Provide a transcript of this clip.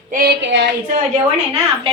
ते हिचं जेवण आहे ना आपल्या.